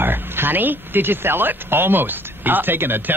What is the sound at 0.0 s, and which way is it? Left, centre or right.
Speech, right.